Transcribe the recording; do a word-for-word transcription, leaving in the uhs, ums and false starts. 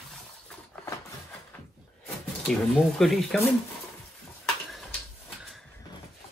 Even more goodies coming.